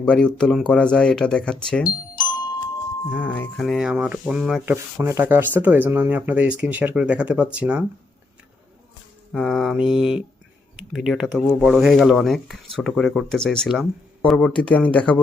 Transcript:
একবারই উত্তোলন করা যায় এটা দেখাচ্ছে। হ্যাঁ, এখানে আমার অন্য একটা ফোনে টাকা আসছে, তো এই জন্য আমি আপনাদের স্ক্রিন শেয়ার করে দেখাতে পাচ্ছি না। আমি ভিডিওটা তবুও বড় হয়ে গেল অনেক, ছোট করে করতে চাইছিলাম। পরবর্তীতে আমি দেখাবো।